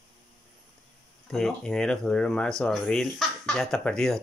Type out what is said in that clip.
De enero, febrero, marzo, abril, ya está perdido.